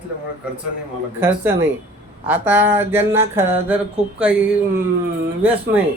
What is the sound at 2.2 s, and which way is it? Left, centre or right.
Speech, centre.